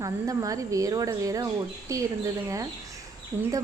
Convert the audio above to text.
அந்த மாதிரி வேரோட வேராக ஒட்டி இருந்ததுங்க. இந்த.